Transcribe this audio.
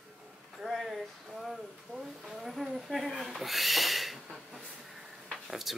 I have to